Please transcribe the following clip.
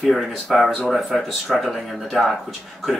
As far as autofocus struggling in the dark, which could